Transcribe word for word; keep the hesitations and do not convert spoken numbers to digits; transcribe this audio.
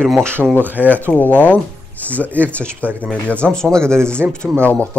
Bir maşınlıq həyəti olan sizə ev çəkib təqdim eləyəcəm. Sona qədər izləyin, bütün məlumatlar.